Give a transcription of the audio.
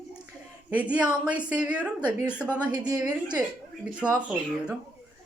Hediye almayı seviyorum da birisi bana hediye verince bir tuhaf oluyorum.